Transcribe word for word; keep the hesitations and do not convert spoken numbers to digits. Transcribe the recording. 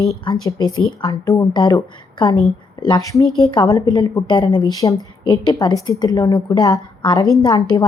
అని చెప్పేసి అంటూ ఉంటారు. కానీ లక్ష్మీకే కవల పిల్లలు పుట్టారన్న విషయం ఎట్టి పరిస్థితుల్లోనూ కూడా అరవింద్ అంటే.